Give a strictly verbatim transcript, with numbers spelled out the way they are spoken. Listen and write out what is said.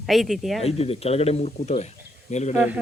ಐದಿದೆಯಾ? ಐದಿದೆ, ಕೆಳಗಡೆ ಮೂರು ಕೂತವೆ, ಮೇಲ್ಗಡೆ.